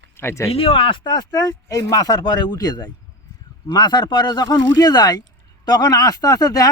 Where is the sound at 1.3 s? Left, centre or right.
Left.